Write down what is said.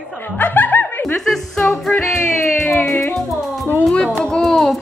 This is so pretty. 너무 예쁘고.